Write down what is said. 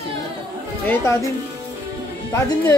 Eh, tadin. Tadin.